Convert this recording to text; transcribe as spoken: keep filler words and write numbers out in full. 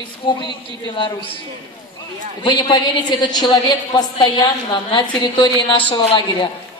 Республики Беларусь. Вы не поверите, этот человек постоянно на территории нашего лагеря.